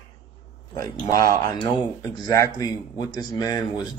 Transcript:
Like, wow, I know exactly what this man was.